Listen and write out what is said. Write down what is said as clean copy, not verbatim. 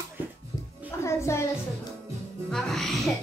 Og han så ellers. Alright.